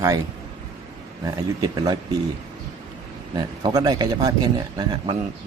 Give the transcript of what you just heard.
ย นะอายุ700-800 ปี นะเขาก็ได้กายภาพแค่นี้นะฮะมัน